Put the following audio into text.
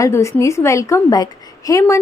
दोस्तनीस welcome back. हे मन.